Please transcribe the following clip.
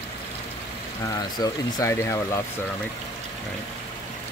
So inside they have a lot of ceramic, right?